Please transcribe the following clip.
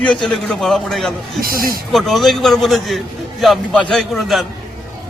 ছেলেগুলো মারা পড়ে গেল। যদি কোর্ট অনেকবার বলেছে যে আপনি বাছাই করে দেন।